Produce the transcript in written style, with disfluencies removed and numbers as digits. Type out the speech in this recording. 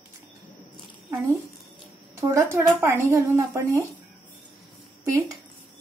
आणि थोडं थोडं पाणी घालून आपण हे पीठ.